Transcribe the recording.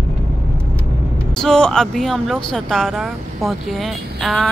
सो अभी हम लोग सतारा पहुँचे हैं।